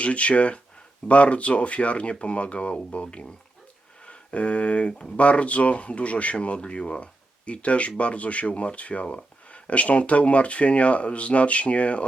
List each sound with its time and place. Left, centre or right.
0.0 s speech: left
4.9 s speech: centre
5.1 s speech: left